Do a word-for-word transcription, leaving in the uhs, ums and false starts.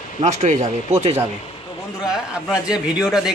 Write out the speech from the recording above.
নষ্ট হয়ে যাবে, পচে যাবে। তো বন্ধুরা, আপনারা যে ভিডিওটা।